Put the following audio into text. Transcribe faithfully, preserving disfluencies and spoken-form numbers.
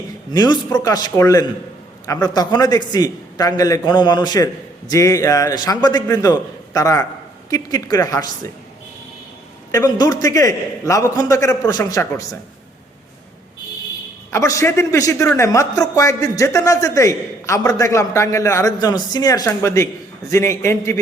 News প্রকাশ করলেন, আমরা তখনও দেখছি টাঙ্গাইলের গণমানুষের যে সাংবাদিকবৃন্দ তারা কিটকিট করে হাসছে এবং দূর থেকে লাবু খন্দকারের প্রশংসা করছে। আবার সেদিন বেশি দূরে নয়, মাত্র কয়েকদিন যেতে না যেতেই আমরা দেখলাম টাঙ্গাইলের আরেকজন সিনিয়র সাংবাদিক, যিনি এনটিভি।